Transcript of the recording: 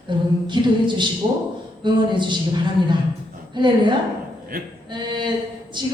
여러분 기도해 주시고 응원해 주시기 바랍니다. 할렐루야. 지금.